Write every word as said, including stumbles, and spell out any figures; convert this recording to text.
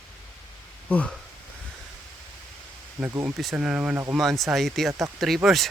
Oh. Nag-uumpisa na naman ako ma-anxiety attack, trippers.